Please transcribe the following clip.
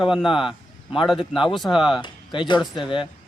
ಮಾಡೋದಕ್ಕೆ ನಾವು ಸಹ ಕೈ ಜೋಡಿಸ್ತೇವೆ.